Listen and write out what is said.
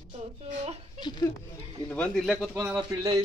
ಇಲ್ಲಿ ಬಂದು ಇಲ್ಲೇ ಕುತ್ಕೊಂಡಲ್ಲ ಪಿಳ್ಳೆ.